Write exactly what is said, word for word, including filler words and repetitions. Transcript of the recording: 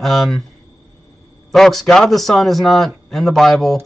Um, folks, God the Son is not in the Bible.